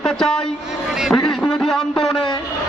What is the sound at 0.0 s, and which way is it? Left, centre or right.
A man's voice, centre.